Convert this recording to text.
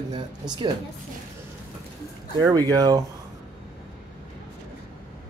That. Let's get it. Yes, sir. There we go.